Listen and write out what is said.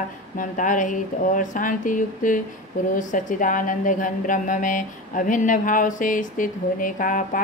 ममता रहित और शांति युक्त पुरुष सच्चिदानंद घन ब्रह्म में अभिन्न भाव से स्थित होने का।